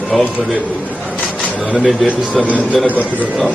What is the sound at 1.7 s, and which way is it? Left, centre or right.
Speech, centre.